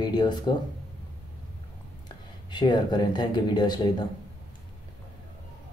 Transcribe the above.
Videos को share करें। Thank you. Video अच्छी लगी तो।